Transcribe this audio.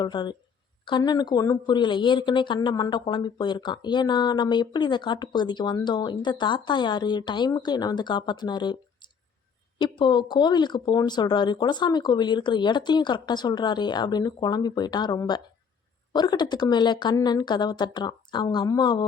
சொல்கிறாரு. கண்ணனுக்கு ஒன்றும் புரியலை. ஏற்கனவே கண்ணை மண்டை குழம்பி போயிருக்கான். ஏன்னா நம்ம எப்படி இந்த காட்டுப்பகுதிக்கு வந்தோம், இந்த தாத்தா யார், டைமுக்கு என்னை வந்து காப்பாற்றினாரு, இப்போது கோவிலுக்கு போன்னு சொல்கிறாரு, குலசாமி கோவில் இருக்கிற இடத்தையும் கரெக்டாக சொல்கிறாரு அப்படின்னு குழம்பி போயிட்டான் ரொம்ப. ஒரு கட்டத்துக்கு மேலே கண்ணன் கதவை தட்டுறான். அவங்க அம்மாவோ